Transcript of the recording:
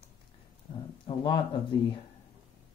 A lot of the